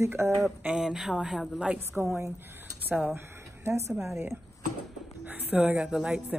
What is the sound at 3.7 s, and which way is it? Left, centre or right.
Speech, right.